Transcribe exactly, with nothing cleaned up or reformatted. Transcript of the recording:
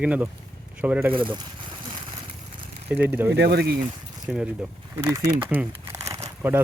কিনে দাও, সবাই এটা করে দাও। এই যে এটি দাও। এটা আবার কি কিনছে? সিমেরই দাও। এটি সিম। হুম, কটা?